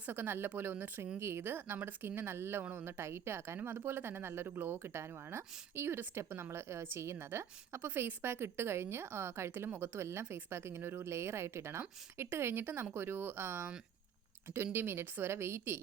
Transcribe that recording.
ഒക്കെ നല്ലപോലെ ഒന്ന് ഷ്രിങ്ക് ചെയ്ത് നമ്മുടെ സ്കിന്ന് നല്ലവണ്ണം ഒന്ന് ടൈറ്റ് ആക്കാനും അതുപോലെ തന്നെ നല്ലൊരു ഗ്ലോ കിട്ടാനുമാണ് ഈ ഒരു സ്റ്റെപ്പ് നമ്മൾ ചെയ്യുന്നത്. അപ്പോൾ ഫേസ് പാക്ക് ഇട്ട് കഴിഞ്ഞ് കഴുത്തിലും മുഖത്തും എല്ലാം ഫേസ് പാക്ക് ഇങ്ങനെ ഒരു ലെയറായിട്ട് ഇടണം. ഇട്ട് കഴിഞ്ഞിട്ട് നമുക്കൊരു 20 മിനിറ്റ്സ് വരെ വെയിറ്റ് ചെയ്യാം.